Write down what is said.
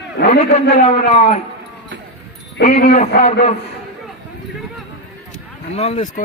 వెనుకంజలో ఉన్నాయి. టీవీఎస్ఆర్. అన్న వాళ్ళు.